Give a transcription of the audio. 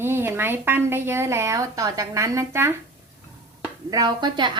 นี่เห็นไหมปั้นได้เยอะแล้ว ต่อจากนั้นนะจ๊ะ เราก็จะ